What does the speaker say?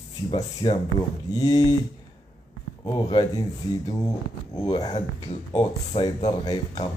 سيباستيان بورلي، وغادي نزيدو واحد ال outsider غيبقى.